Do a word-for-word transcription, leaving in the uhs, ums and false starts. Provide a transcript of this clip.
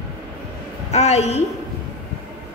I.